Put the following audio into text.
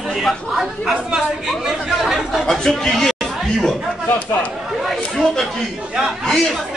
А все-таки есть пиво. Все-таки есть.